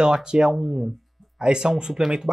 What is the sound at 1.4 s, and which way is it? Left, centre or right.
Speech, right.